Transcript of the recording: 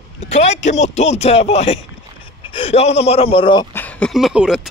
Kaikki mut tuntee vai? Joo, no moro moro. Naurettaa.